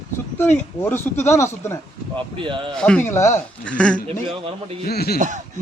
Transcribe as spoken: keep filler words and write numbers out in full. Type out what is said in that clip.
சுத்துனீங்க, ஒரு சுத்து தான் நான் சுத்துனேன். அப்படியா? பாத்தீங்களா? எப்படி வர மாட்டேங்குது.